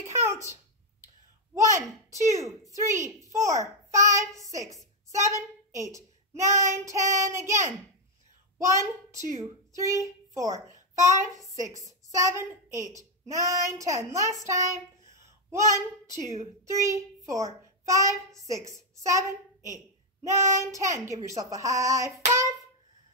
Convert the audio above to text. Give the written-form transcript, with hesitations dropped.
Count. 1, 2, 3, 4, 5, 6, 7, 8, 9, 10. Again. 1, 2, 3, 4, 5, 6, 7, 8, 9, 10. Last time. 1, 2, 3, 4, 5, 6, 7, 8, 9, 10. Give yourself a high five.